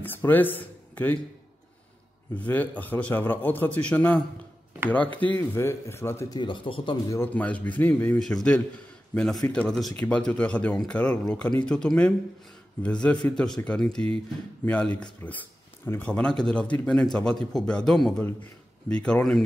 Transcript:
אקספרס, אוקיי? ואחרי שעברה עוד חצי שנה, פירקתי והחלטתי לחתוך אותם, לראות מה יש בפנים, ואם יש הבדל בין הפילטר הזה שקיבלתי אותו יחד עם המקרר, לא קניתי אותו מהם, וזה פילטר שקניתי מעלי אקספרס. אני בכוונה כדי להבדיל ביניהם צבעתי פה באדום, אבל בעיקרון הם